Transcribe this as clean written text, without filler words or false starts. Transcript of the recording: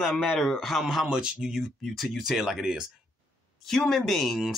Not matter how much you say it like it is. Human beings.